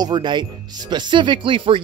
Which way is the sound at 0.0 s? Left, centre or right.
Right.